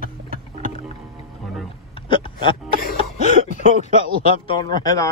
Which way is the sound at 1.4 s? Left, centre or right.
Centre.